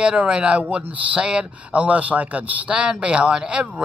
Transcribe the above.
Reiterate, I wouldn't say it unless I could stand behind every